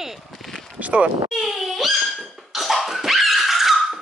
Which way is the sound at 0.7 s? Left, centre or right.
Right.